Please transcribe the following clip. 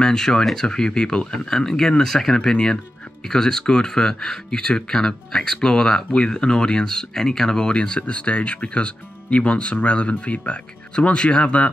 Showing it to a few people and getting a second opinion, because it's good for you to kind of explore that with an audience, any kind of audience at this stage, because you want some relevant feedback. So once you have that,